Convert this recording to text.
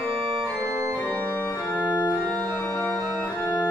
(no speech)